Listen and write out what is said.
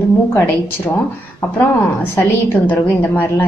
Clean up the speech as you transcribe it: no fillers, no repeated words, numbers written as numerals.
மூக்கு அடைச்சிரும், அப்புறம் சளி தொந்தரவு இந்த மாதிரிலாம்.